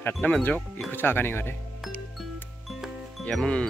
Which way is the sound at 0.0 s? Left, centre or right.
Left.